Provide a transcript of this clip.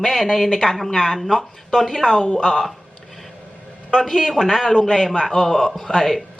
แม่ในการทำงานเนาะตอนที่หัวหน้าโรงแรมอ่ะ